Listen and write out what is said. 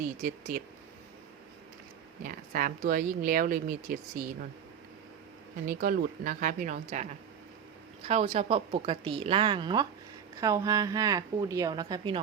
477เนี่ยสามตัวยิ่งแล้วเลยมี74นน อันนี้ก็หลุดนะคะ พี่น้องจ๋า เข้าเฉพาะปกติล่างเนาะเข้า55คู่เดียวนะคะ พี่น้อง